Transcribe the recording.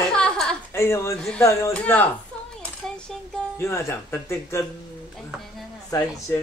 哎，有没有听到？有没有听到？聪明三鲜羹。又要讲三鲜羹，三鲜。